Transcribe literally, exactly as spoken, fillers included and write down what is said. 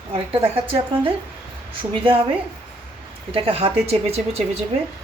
আরেকটা দেখাচ্ছি আপনাদের, সুবিধা হবে। এটাকে হাতে চেপে চেপে চেপে চেপে।